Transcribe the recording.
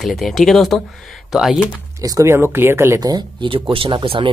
लेते हैं। ठीक है दोस्तों, तो आइए इसको भी हम लोग क्लियर कर लेते हैं। ये जो क्वेश्चन आपके सामने।